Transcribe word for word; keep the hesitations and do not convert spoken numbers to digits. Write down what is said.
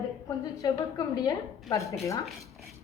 கொஞ்சம் செவக்க முடிய வறுத்துக்கலாம்.